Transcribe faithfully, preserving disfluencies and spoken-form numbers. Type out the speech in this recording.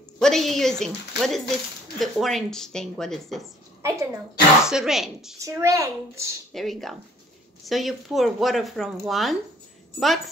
What are you using? What is this? The orange thing. What is this? I don't know. Syringe. Syringe. There we go. So you pour water from one box.